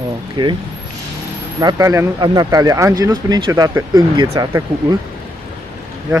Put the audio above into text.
Ok. Natalia, nu, Natalia, Angie nu spune niciodată înghețată cu U. Ea